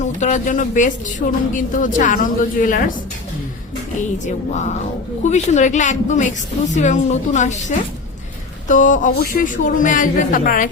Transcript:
উত্তরার জন্য best showroom কিন্তু হচ্ছে আনন্দ জুয়েলার্স। এই যে ওয়াও, খুবই সুন্দর, এগুলো একদম এক্সক্লুসিভ এবং নতুন আসছে। তো অবশ্যই শোরুমে আসবেন। তারপর।